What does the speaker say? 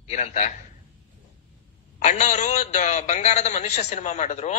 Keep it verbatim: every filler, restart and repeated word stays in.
ಏನಂತ? ಅಣ್ಣವರು ಬಂಗಾರದ ಮನುಷ್ಯ ಸಿನಿಮಾ ಮಾಡಿದ್ರು.